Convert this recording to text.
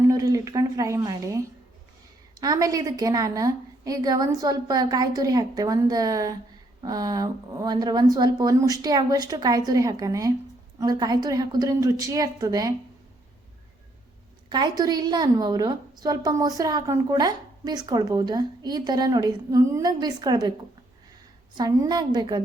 ಸಣ್ಣ ಉರಿಲಿ ಇಟ್ಕೊಂಡು ಫ್ರೈ ಮಾಡಿ. ಆಮೇಲೆ ಇದಕ್ಕೆ ನಾನು ಈಗ ಒಂದು ಸ್ವಲ್ಪ ಕಾಯಿ ತುರಿ ಹಾಕ್ತೆ. ಅಂದರೆ ಒಂದು ಸ್ವಲ್ಪ ಒಂದು ಮುಷ್ಟಿ ಆಗುವಷ್ಟು ಕಾಯಿ ತುರಿ ಹಾಕಾನೆ. ಅಂದ್ರೆ ಕಾಯಿ ತುರಿ ಹಾಕೋದ್ರಿಂದ ರುಚಿ ಆಗ್ತದೆ. ಕಾಯಿ ತುರಿ ಇಲ್ಲ ಅನ್ನುವರು ಸ್ವಲ್ಪ ಮೊಸರು ಹಾಕೊಂಡು ಕೂಡ ಬೀಸ್ಕೊಳ್ಬೋದು. ಈ ಥರ ನೋಡಿ ನುಣ್ಣಗೆ ಬೀಸ್ಕೊಳ್ಬೇಕು, ಸಣ್ಣಾಗಬೇಕದು.